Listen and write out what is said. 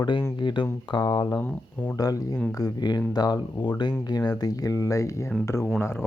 ஒடுங்கிடும் காலம் உடல் இங்கு வீழ்ந்தால் ஒடுங்கினது இல்லை என்று உணர்வாய்.